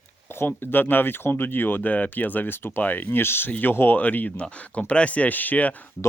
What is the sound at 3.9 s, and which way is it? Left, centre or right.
Speech, left.